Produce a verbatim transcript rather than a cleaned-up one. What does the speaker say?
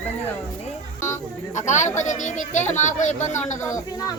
ఆ కారు కొద్దిగా తీపిస్తే మాకు ఇబ్బంది ఉండదు.